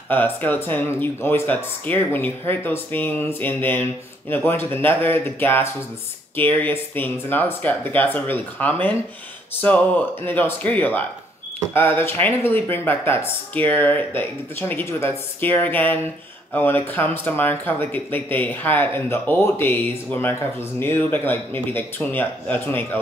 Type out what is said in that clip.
Skeleton, you always got scared when you heard those things. And then, you know, going to the Nether, the ghast was the scariest things. And now the ghasts are really common, so, and they don't scare you a lot. They're trying to really bring back that scare, they're trying to get you with that scare again when it comes to Minecraft, like they had in the old days when Minecraft was new, back in like maybe like 2011.